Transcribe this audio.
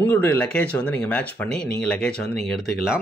உங்களுடைய லக்கேஜ் வந்து நீங்கள் மேட்ச் பண்ணி நீங்கள் லக்கேஜ் வந்து நீங்கள் எடுத்துக்கலாம்.